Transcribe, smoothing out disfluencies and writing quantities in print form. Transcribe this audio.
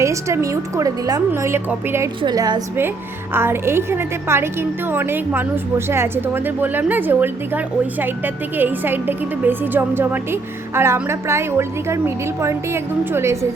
ভয়েসটা মিউট করে দিলাম, নইলে কপিরাইট চলে আসবে। আর এইখানেতে পারে কিন্তু অনেক মানুষ বসে আছে। তোমাদের বললাম না যে ওল্ড দীঘার ওই সাইডটার থেকে এই সাইডটা কিন্তু বেশি জমজমাটি। আর আমরা প্রায় ওল্ড দীঘার মিডিল পয়েন্টেই একদম চলে এসেছি।